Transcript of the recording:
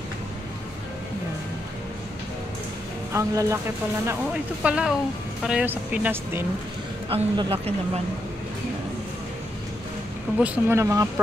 Ayan. Ang lalaki pala na. Oh, ito pala oh. Pareho sa Pinas din. Ang lalaki naman. Ayan. Kung gusto mo ng mga